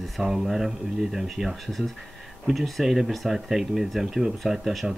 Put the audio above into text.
Salamlayıram. Ümid edirəm ki, yaxşısınız. Bu gün sizə elə bir saytı təqdim edəcəm ki, və bu saytda aşağıda.